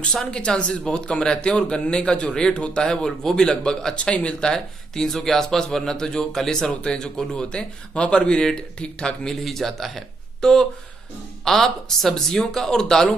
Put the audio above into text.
नुकसान के चांसेस बहुत कम रहते हैं और गन्ने का जो रेट होता है वो भी लगभग अच्छा ही मिलता है, 300 के आसपास, वरना तो जो कलेसर होते हैं, जो कोल्हू होते हैं, वहां पर भी रेट ठीक ठाक मिल ही जाता है। तो आप सब्जियों का और दालों